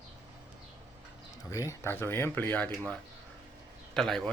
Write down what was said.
Okay ဒါဆိုရင် player ဒီမှာတက်လိုက်ပေါ့။